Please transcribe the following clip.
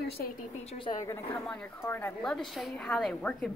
Your safety features that are going to come on your car, and I'd love to show you how they work in